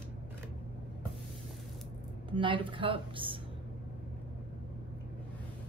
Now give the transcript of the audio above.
The Knight of Cups.